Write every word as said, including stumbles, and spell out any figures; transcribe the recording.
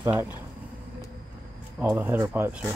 In fact, all the header pipes are.